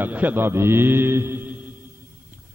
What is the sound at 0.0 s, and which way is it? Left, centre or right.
A man's voice, right.